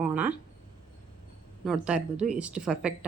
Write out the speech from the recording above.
ನೋಡ್ತಾ ಇರ್ಬೋದು ಎಷ್ಟು ಪರ್ಫೆಕ್ಟ್.